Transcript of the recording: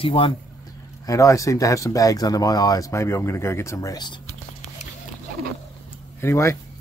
One, and I seem to have some bags under my eyes. Maybe I'm going to go get some rest. Anyway,